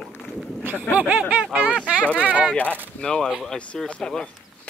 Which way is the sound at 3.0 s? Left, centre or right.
Centre.